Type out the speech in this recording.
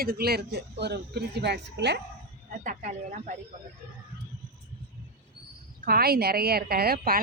இதுக்குள்ளே இருக்குது ஒரு பிரிட்ஜ் பாக்ஸுக்குள்ளே தக்காளியெல்லாம் பறிக்கணும். காய் நிறைய இருக்காங்க. பழம்.